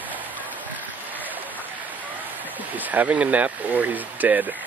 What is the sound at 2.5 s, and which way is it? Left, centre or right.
Speech, right.